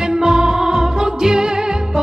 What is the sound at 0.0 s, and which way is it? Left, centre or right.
Music, centre.